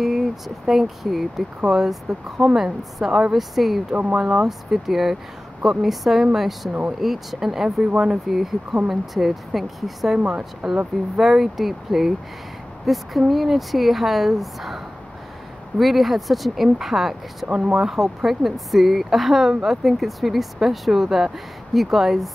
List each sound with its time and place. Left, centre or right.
0.0 s speech: centre
3.9 s speech: right
4.2 s speech: right
4.5 s speech: centre
15.8 s speech: centre
17.5 s speech: right
17.8 s speech: centre